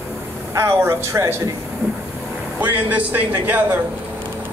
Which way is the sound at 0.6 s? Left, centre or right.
Right.